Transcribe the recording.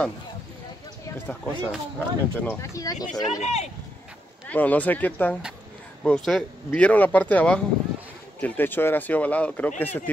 Estas cosas realmente no se ven bien. Bueno, no sé qué tan... Bueno, ustedes vieron la parte de abajo, que el techo era así ovalado. Creo que ese tipo